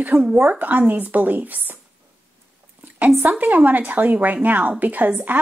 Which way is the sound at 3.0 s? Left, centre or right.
Right.